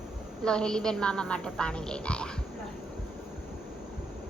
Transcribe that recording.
લો, હેલીબેન મામા માટે પાણી લઈને આયા.